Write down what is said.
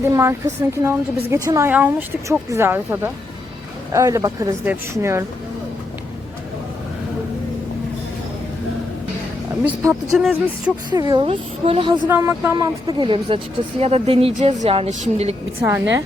Markasınınkini alınca biz geçen ay almıştık. Çok güzeldi tadı. Öyle bakarız diye düşünüyorum. Biz patlıcan ezmesi çok seviyoruz. Böyle hazır almak daha mantıklı geliyor bize açıkçası. Ya da deneyeceğiz yani şimdilik bir tane.